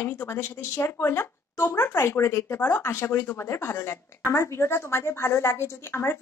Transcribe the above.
আমি তোমাদের সাথে শেয়ার করলাম, তোমরা ট্রাই করে দেখতে পারো, আশা করি তোমাদের ভালো লাগবে। আমার ভিডিওটা তোমাদের ভালো লাগে যদি আমার